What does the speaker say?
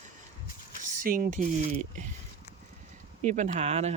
สิ่งที่มีปัญหานะ